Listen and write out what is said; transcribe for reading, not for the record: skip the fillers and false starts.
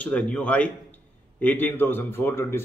The new high 18,426.